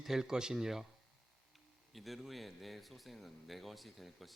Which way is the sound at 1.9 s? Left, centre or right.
Centre.